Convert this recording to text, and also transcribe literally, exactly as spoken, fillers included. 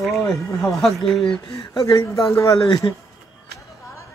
اوئے بھراوا، اگے اگلی پتنگ والے۔